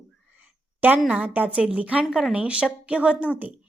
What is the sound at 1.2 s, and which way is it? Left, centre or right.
Speech, right.